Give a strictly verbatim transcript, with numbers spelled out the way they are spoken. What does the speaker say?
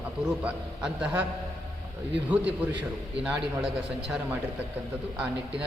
ಅಪರೂಪ. ಅಂತಹ ವಿಭೂತಿ ಪುರುಷರು ಈ ನಾಡಿನೊಳಗೆ ಸಂಚಾರ ಮಾಡಿರ್ತಕ್ಕಂಥದ್ದು. ಆ ನಿಟ್ಟಿನಲ್ಲಿ.